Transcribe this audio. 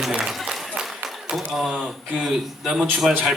그 남은 주말 잘.